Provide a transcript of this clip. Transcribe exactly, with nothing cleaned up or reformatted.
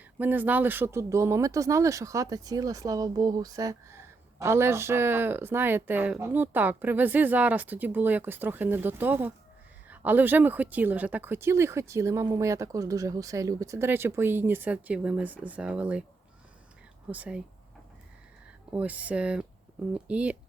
Ми не знали, що тут вдома. Ми то знали, що хата ціла, слава Богу, все. Але ж, е, знаєте, ну так, привези зараз, тоді було якось трохи не до того. Але вже ми хотіли, вже так хотіли і хотіли. Мама моя також дуже гусей любить. Це, до речі, по її ініціативі ми з- завели гусей. Ось. е, м, І.